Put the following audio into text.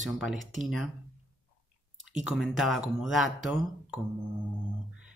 Palestina y comentaba como dato, como